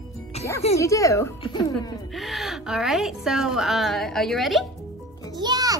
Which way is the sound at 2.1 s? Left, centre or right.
Centre.